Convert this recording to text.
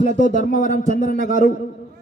ధర్మవరం చంద్రన్న గారు.